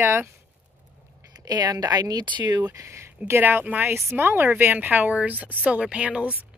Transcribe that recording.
And I need to get out my smaller Vanpowers solar panels.